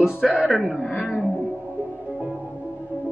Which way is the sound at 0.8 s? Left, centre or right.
Left.